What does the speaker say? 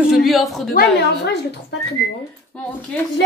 Je lui offre de base. Ouais, mais en vrai, je le trouve pas très beau. Hein. Bon, ok.